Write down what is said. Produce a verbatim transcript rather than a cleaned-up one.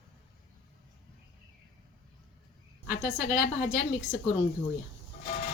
आता सगळ्या भाज्या मिक्स करून घेऊया.